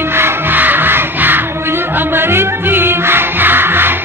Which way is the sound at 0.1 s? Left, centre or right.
Right.